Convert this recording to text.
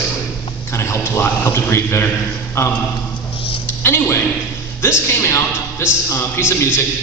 Kind of helped a lot, helped it read better. Anyway, this came out, this piece of music.